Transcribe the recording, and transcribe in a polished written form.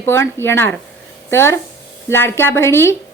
पण येणार. तर लाडक्या बहिणी.